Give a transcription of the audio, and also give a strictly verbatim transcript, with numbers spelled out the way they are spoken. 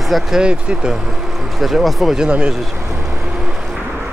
Za K F C to myślę, że łatwo będzie namierzyć.